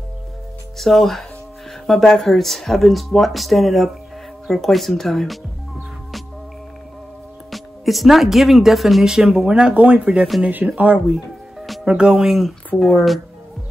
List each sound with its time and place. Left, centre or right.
0.7 s speech: centre
7.5 s speech: centre